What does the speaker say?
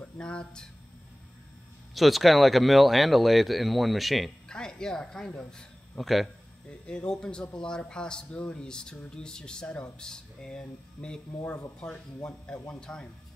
But not. So it's kind of like a mill and a lathe in one machine. Yeah, kind of. Okay. It opens up a lot of possibilities to reduce your setups and make more of a part at one time.